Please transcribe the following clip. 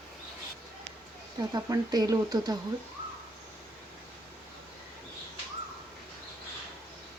त्यात आपण तेल ओतत आहोत.